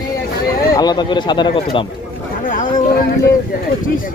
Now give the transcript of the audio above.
আলাদা করে সাদাটা কত দাম? আলাদা করে নিলে 25।